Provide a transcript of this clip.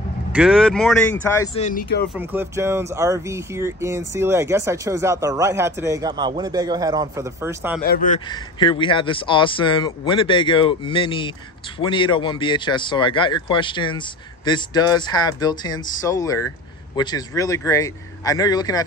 Good morning, Tyson. Nico from Cliff Jones RV here in Sealy. I guess I chose out the right hat today. Got my Winnebago hat on for the first time ever. Here we have this awesome Winnebago Minnie 2801 BHS. So I got your questions. This does have built-in solar, which is really great. I know you're looking at